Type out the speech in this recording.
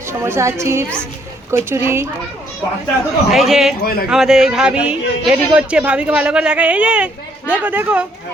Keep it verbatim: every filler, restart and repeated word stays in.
Samosa, chips, kachori. এই যে আমাদের এই ভাবি রেডি করছে, ভাবিকে ভালো করে দেখা। এই যে দেখো দেখো।